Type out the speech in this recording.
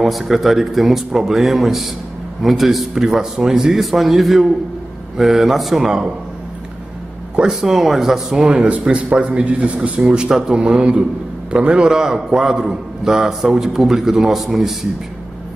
Uma secretaria que tem muitos problemas, muitas privações, e isso a nível nacional. Quais são as ações, as principais medidas que o senhor está tomando para melhorar o quadro da saúde pública do nosso município?